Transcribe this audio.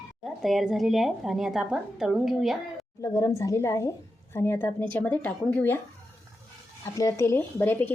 तयार झालेले आहेत आणि आता आपण तळून घेऊया. आपलं गरम झालेलं आहे आणि आता आपण याच्यामध्ये टाकून घेऊया. आपल्याला तेल हे बऱ्यापैकी.